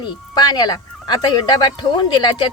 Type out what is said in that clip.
पाण्याला. आता हे डबा ठेवून दिला त्या.